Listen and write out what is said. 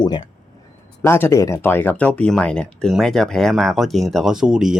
เนี่ย ราชเดชเนี่ยต่อยกับเจ้าปีใหม่เนี่ยถึงแม้จะแพ้มาก็จริงแต่ก็สู้ดี